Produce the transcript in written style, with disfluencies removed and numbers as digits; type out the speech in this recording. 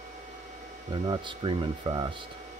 They're not screaming fast.